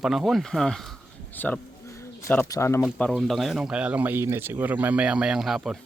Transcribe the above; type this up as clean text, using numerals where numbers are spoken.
Panahon, sarap sarap sana magparonda ngayon, no? Kaya lang mainit. Siguro mamaya-mayang hapon.